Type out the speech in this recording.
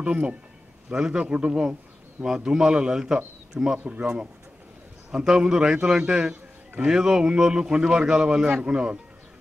కుటుంబం, లలిత కుటుంబం, మా దుమాల లలిత, తిమ్మాపూర్ గ్రామం. అంతకుముందు రైతులంటే ఏదో ఉన్నోళ్ళు కొన్ని వర్గాల వాళ్ళే అనుకునేవాళ్ళు.